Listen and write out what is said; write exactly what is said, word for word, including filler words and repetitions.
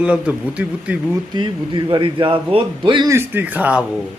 বললাম তো বুতি বুতি বুতি বুতির বাড়ি যাবো, দই মিষ্টি খাবো।